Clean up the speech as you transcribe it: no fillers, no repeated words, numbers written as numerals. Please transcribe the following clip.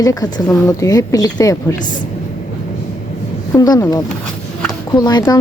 Aile katılımlı diyor. Hep birlikte yaparız. Bundan alalım. Kolaydan.